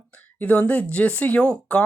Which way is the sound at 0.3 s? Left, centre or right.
Centre.